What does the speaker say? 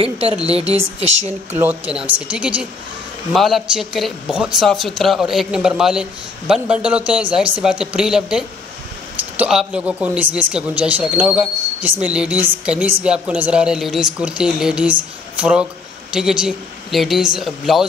Winter ladies Asian cloth के नाम से, ठीक है जी। माल आप चेक करें, बहुत साफ़ सुथरा और एक नंबर माल है। बंडल होते हैं, जाहिर सी बात है प्री लेफ्ट है, तो आप लोगों को 19-20 का गुंजाइश रखना होगा, जिसमें लेडीज़ कमीज़ भी आपको नज़र आ रहा है, ladies kurti, ladies frock, ठीक है जी, लेडीज़ ब्लाउज।